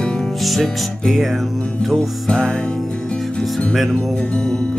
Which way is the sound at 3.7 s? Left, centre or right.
Centre.